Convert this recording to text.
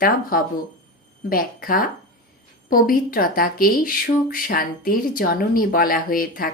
ভব। ব্যাখ্যা: পবিত্রতাকেই সুখ শান্তির জননী বলা হয়ে থাকে।